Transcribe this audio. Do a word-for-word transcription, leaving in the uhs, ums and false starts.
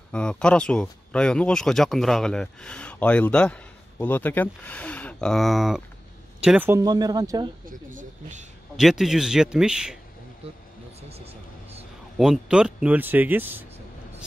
Кара Суу району, Ошко жакыныраак эле айылда болот экен. Телефон номери канча? Жети жүз жетимиш. Он төрт ноль сегиз.